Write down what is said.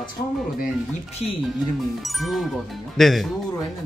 처음으로 낸 EP 이름이 Zoo거든요. 네네. Zoo로 했는데.